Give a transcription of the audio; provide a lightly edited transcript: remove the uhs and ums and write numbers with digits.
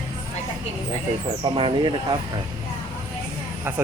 สวยๆประมาณนี้นะครับ อ่ะ